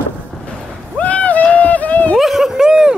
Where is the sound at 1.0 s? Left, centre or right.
Centre.